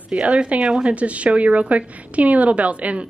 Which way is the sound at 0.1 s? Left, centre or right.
Right.